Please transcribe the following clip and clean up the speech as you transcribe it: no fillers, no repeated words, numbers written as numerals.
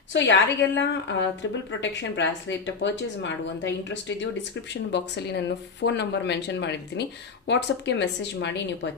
So ಯಾರಿಗೆಲ್ಲ triple protection bracelet purchase ಮಾಡುವಂಥ interest ಇದೆಯೋ, ಡಿಸ್ಕ್ರಿಪ್ಷನ್ ಬಾಕ್ಸಲ್ಲಿ ನಾನು phone number mention ಮಾಡಿರ್ತೀನಿ. ವಾಟ್ಸಪ್ಗೆ ಮೆಸೇಜ್ ಮಾಡಿ ನೀವು.